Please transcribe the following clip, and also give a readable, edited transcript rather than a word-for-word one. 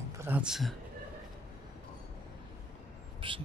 Prace przy